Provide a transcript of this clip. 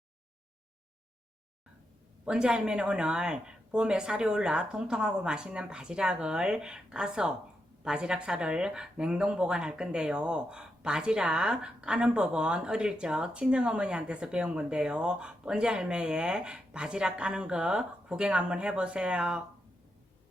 뻔지 할매는 오늘 봄에 살이 올라 통통하고 맛있는 바지락을 까서 바지락 살을 냉동 보관할 건데요. 바지락 까는 법은 어릴 적 친정어머니한테서 배운 건데요. 뻔지 할매의 바지락 까는 거 구경 한번 해보세요.